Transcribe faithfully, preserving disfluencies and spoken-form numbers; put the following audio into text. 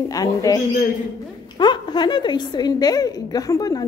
안 돼. 어? 하나 더 있어 인데 이거 한 번 안.